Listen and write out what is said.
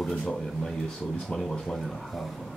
Older dog at 9 years old. This morning was 1.5.